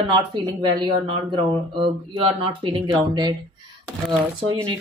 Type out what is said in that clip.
Not feeling well, you are not feeling grounded. So you need.